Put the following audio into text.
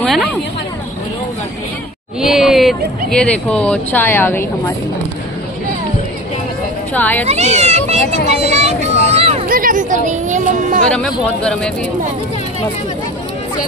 है ना। ये देखो चाय आ गई हमारी, चाय अच्छी है। गरम तो नहीं है मम्मा, गरम है, बहुत गरम है अभी।